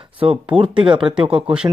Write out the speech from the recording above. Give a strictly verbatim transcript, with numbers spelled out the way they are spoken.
So పూర్తిగా ప్రతి ఒక్క క్వశ్చన్.